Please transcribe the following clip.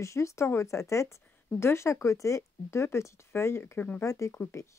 Juste en haut de sa tête, de chaque côté, deux petites feuilles que l'on va découper.